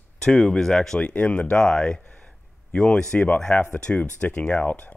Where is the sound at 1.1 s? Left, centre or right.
Left.